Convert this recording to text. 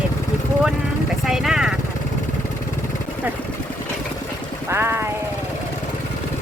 ขี้ฝุ่นไปใส่หน้าค่ะ ไป